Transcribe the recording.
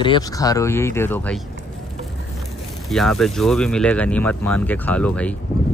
Grapes खा रहे हो, यही दे दो भाई। यहाँ पे जो भी मिले गनीमत मान के खा लो भाई।